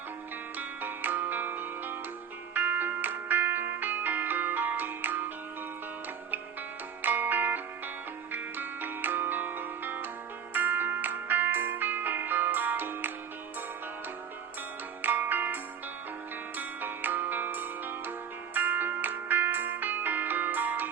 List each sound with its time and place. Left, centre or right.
0.8 s music: right
7.0 s music: right
15.0 s music: right